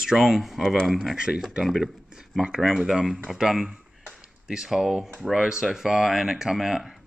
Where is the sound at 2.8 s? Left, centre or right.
Centre.